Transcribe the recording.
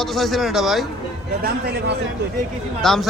কত চাইছিলেন এটা ভাই? দাম।